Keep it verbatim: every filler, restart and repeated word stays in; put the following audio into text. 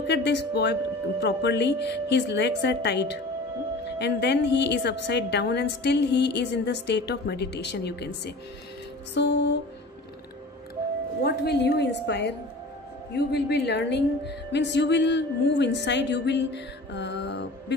Look at this boy properly, his legs are tight and then he is upside down and still he is in the state of meditation, you can say. So what will you inspire? You will be learning, means you will move inside, you will uh,